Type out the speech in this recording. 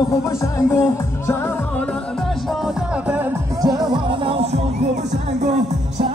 Şengo.